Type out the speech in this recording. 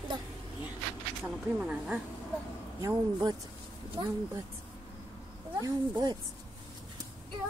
Da. Ia, să nu pui mâna, da? Da. Ia un băț. Ia un băț. Ia un băț.